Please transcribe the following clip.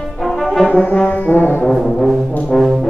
(no speech)